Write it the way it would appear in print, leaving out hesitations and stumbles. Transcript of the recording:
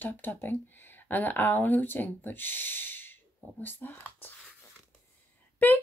Tap-tapping and the owl hooting. But shh, what was that? Big.